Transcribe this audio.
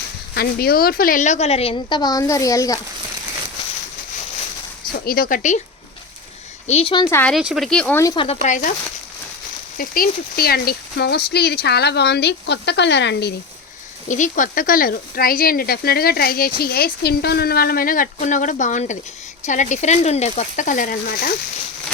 And beautiful yellow colour, ఎంత బాగుందో రియల్గా. సో ఇదొకటి. ఈచ్ వన్ శారీ వచ్చేప్పటికి only for the price of 1550 అండి. మోస్ట్లీ ఇది చాలా బాగుంది, కొత్త కలర్ అండి ఇది. ఇది కొత్త కలర్, ట్రై చేయండి, డెఫినెట్గా ట్రై చేయొచ్చు. ఏ స్కిన్ టోన్ ఉన్న వాళ్ళమైనా కట్టుకున్నా కూడా బాగుంటుంది. చాలా డిఫరెంట్ ఉండే కొత్త కలర్ అనమాట.